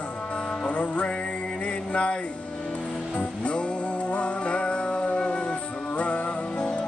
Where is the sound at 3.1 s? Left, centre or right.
Left.